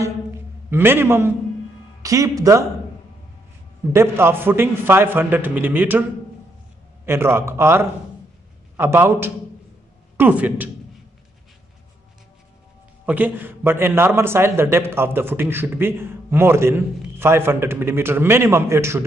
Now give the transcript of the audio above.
Minimum keep the depth of footing 500 millimeter in rock or about 2 feet. Okay, but in normal soil the depth of the footing should be more than 500 millimeter minimum it should.